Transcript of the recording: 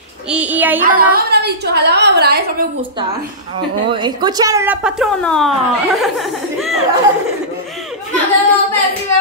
Y ahí van a la obra, bichos, a la obra, eso me gusta. Oh, ¿escucharon la patrona?